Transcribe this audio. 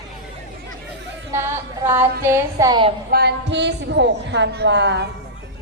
ณร้านเจ๊แสบวันที่ 16 ธันวา